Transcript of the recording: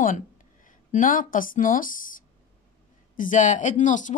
هون ناقص نص زائد نص.